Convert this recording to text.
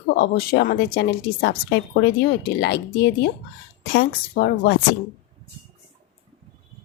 অবশ্যই আমাদের চ্যানেলটি সাবস্ক্রাইব করে দিও, একটি লাইক দিয়ে দিও। Thanks for watching.